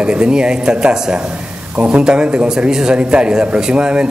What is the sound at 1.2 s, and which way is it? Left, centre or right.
A man's voice, right.